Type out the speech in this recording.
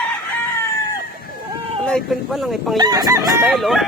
Flypen pa lang, eh, pang US na style, oh.